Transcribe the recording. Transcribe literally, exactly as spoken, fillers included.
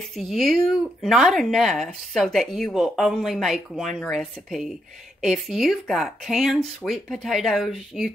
If you, not enough so that you will only make one recipe. If you've got canned sweet potatoes, you